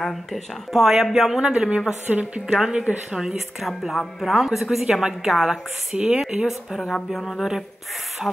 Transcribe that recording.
Cioè. Poi abbiamo una delle mie passioni più grandi, che sono gli scrub labbra. Questo qui si chiama Galaxy e io spero che abbia un odore.